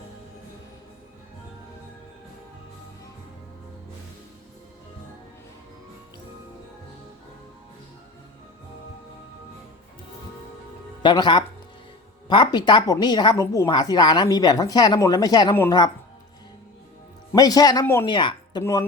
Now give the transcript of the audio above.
แป๊บนะครับ พระปิดตาปลดหนี้นะครับหลวงปู่มหาศิลานะมีแบบทั้งแช่น้ำมนต์และไม่แช่น้ำมนต์ครับ ไม่แช่น้ำมนต์เนี่ยจำนวน